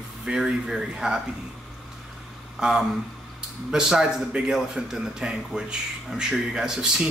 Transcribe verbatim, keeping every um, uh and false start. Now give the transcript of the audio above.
Very, very happy. Um, besides the big elephant in the tank, which I'm sure you guys have seen.